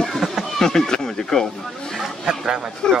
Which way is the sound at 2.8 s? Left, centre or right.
Left.